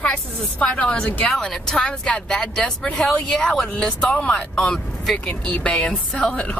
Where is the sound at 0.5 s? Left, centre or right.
Left.